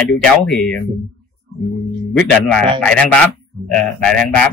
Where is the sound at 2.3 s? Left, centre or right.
Centre.